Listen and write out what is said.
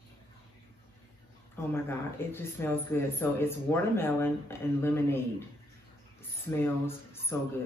Oh my God, it just smells good. So it's watermelon and lemonade. Smells so good.